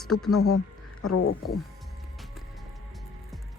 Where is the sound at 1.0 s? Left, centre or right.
Left.